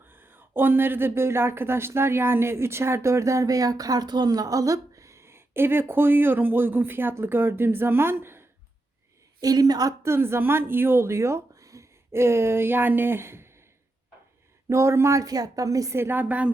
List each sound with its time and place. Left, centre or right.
0.0 s speech: right
9.4 s a woman's voice: right
10.0 s speech: right
14.7 s a woman's voice: right
16.0 s a woman's voice: right